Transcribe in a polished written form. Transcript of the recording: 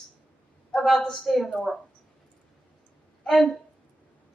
about the state of the world. And